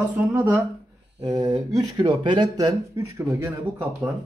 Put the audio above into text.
Daha sonra da 3 kilo peletten 3 kilo gene bu kaptan.